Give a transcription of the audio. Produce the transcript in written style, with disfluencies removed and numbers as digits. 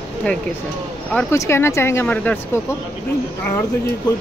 Thank you sir. और कुछ कहना चाहेंगे हमारे दर्शकों को? और देखिए, कोई।